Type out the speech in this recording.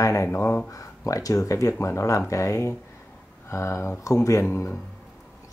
Này nó ngoại trừ cái việc mà nó làm cái khung viền.